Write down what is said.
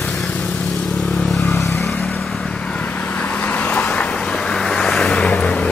(no speech)